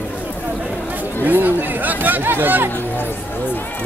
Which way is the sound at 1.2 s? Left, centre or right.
Right.